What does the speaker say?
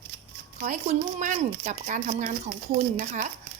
ขอให้คุณมุ่งมั่นกับการทำงานของคุณนะคะ